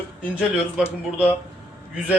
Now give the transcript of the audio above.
İnceliyoruz. Bakın burada 150.